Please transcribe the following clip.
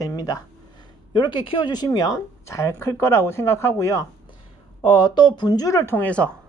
됩니다. 이렇게 키워주시면 잘 클 거라고 생각하고요. 또 분주를 통해서.